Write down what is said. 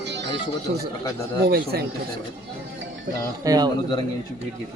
माझ्यासोबत प्रकाश दादा सोळंके साहेब आहेत. तुम्ही मनोज जरांगे यांची भेट घेतली.